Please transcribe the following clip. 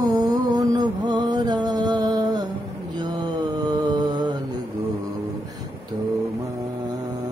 ভরা জল গো তোমার।